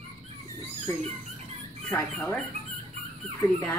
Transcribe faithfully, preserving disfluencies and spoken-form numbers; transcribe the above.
It's pretty tricolor, pretty bag.